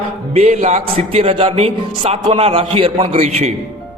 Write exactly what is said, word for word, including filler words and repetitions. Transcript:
બે લાખ સિત્તેર હજારની સાંત્વના રાશિ અર્પણ કરી છે.